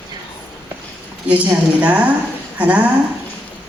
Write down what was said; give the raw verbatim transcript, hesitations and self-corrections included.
유지합니다. 하나.